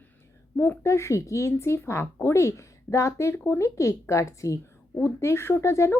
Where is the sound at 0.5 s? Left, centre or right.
Left.